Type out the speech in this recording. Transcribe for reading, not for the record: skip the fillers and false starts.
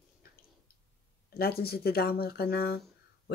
لا تنسوا تدعموا القناة.